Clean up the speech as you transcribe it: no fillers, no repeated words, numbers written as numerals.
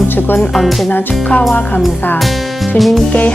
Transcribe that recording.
건축은 언제나 축하와 감사, 주님께.